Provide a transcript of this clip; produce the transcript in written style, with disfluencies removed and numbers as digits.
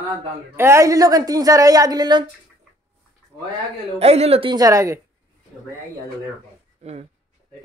ए, ले लो कन तीन चार, ए आगे ले लो। ए ले लो तीन चार आगे।